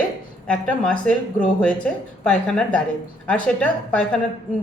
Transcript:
একটা muscle grow হয়েছে পায়খানার দ্বারে, আর সেটা পায়খানার।